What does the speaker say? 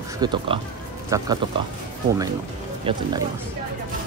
服とか雑貨とか方面のやつになります。